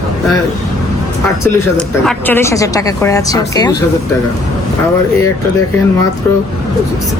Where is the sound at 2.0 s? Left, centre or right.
Centre.